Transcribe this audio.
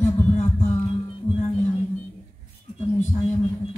Ada beberapa orang yang ketemu saya, mereka.